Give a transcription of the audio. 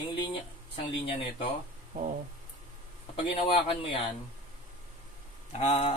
Yung linya, isang linya nito. Oo. Kapag hinawakan mo yan, naka